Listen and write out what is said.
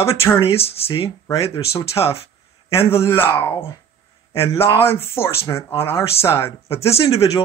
Attorneys, see, right? They're so tough. And the law and law enforcement on our side. But this individual